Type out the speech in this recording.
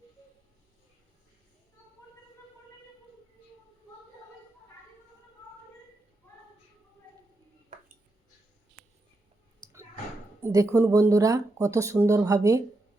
দেখুন বন্ধুরা, কত সুন্দরভাবে।